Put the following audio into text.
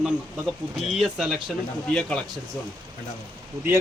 ഇതൊക്കെ പുതിയ സെലക്ഷനും പുതിയ കളക്ഷൻസുമാണ്. പുതിയ.